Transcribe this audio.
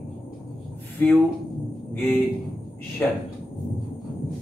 Fugation.